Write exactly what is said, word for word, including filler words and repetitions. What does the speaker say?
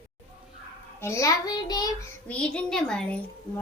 എല്ലാവരുടെയും വീടിന്റെ മുകളിൽ.